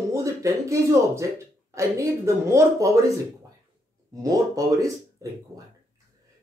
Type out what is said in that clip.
Move the 10 kg object, I need the more power is required. More power is required.